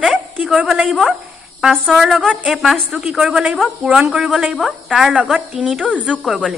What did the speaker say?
কি কৰিব লাগিব? 5ৰ লগত এই 5টো কি কৰিব লাগিব? পূৰণ কৰিব লাগিব, তাৰ লগত 3টো যোগ কৰিব লাগিব।